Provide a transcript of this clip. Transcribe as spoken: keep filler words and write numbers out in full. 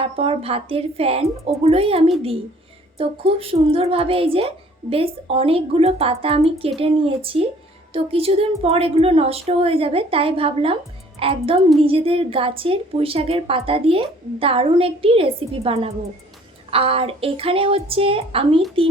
তারপর ভাতের ফ্যান, ওগুলোই আমি দিই। তো খুব সুন্দরভাবে এই যে বেশ অনেকগুলো পাতা আমি কেটে নিয়েছি। তো কিছুদিন পর এগুলো নষ্ট হয়ে যাবে, তাই ভাবলাম একদম নিজেদের গাছের পুঁইশাকের পাতা দিয়ে দারুণ একটি রেসিপি বানাবো। আর এখানে হচ্ছে আমি তিন।